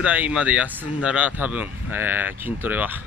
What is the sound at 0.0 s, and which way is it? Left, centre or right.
Speech, centre.